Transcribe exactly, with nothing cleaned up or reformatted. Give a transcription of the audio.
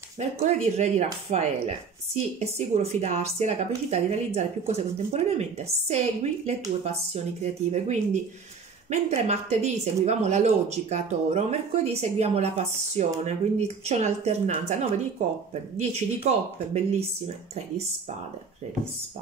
Mercoledì, Re di Raffaele. Sì, è sicuro fidarsi, ha la capacità di realizzare più cose contemporaneamente, segui le tue passioni creative. Quindi, mentre martedì seguivamo la logica Toro, mercoledì seguiamo la passione, quindi c'è un'alternanza. nove di coppe, dieci di coppe, bellissime, tre di spade, re di spade.